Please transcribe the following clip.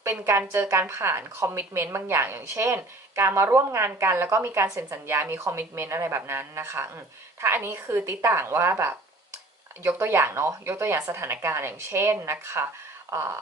เป็นการเจอการผ่าน commitment บางอย่างอย่างเช่น การมาร่วมงานกันแล้วก็มีการเซ็นสัญญา มี commitment อะไรแบบนั้นนะคะถ้าอันนี้คือติต่างว่าแบบ ยกตัวอย่างเนาะยกตัวอย่างสถานการณ์อย่างเช่นนะคะ